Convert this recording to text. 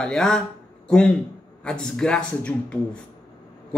Com a desgraça de um povo.